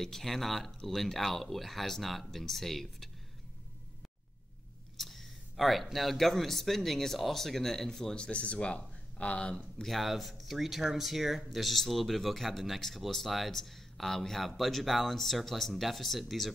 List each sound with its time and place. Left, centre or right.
0.0 s speech: centre
4.9 s a sound: centre
5.9 s speech: centre; by 9.6 s left
9.8 s speech: centre